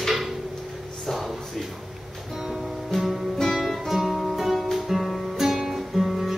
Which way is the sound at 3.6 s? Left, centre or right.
Centre.